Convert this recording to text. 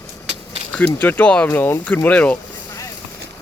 ขึ้นจ้อๆ เนาะ มันขึ้นบ่ได้ดอก